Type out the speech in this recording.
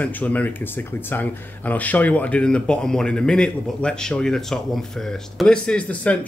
Central American cichlid tank, and I'll show you what I did in the bottom one in a minute, but let's show you the top one first. So this is the Central